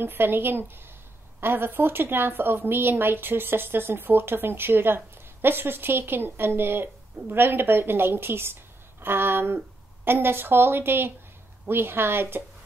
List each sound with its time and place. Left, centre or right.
0.0 s speech: right